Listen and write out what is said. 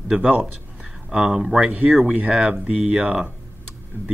Developed. Right here we have the